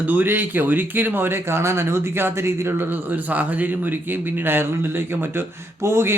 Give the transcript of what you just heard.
ദൂരേക്ക് ഒരിക്കലും അവരെ കാണാൻ അനുവദിക്കാത്ത രീതിയിലുള്ള ഒരു സാഹചര്യം ഒരുക്കുകയും പിന്നീട് അയർലൻഡിലേക്കോ മറ്റോ പോവുകയും.